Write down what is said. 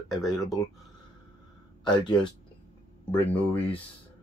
available, I'll just bring movies.